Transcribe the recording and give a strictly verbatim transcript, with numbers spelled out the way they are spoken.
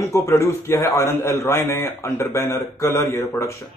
को प्रोड्यूस किया है आनंद एल राय ने under banner Colour Yellow Production.